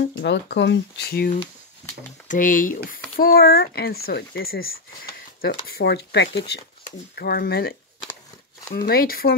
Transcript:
Welcome to day 4, and so this is the fourth package Carmen made for